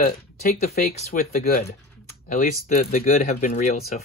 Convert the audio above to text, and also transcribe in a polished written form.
Take the fakes with the good. At least the good have been real so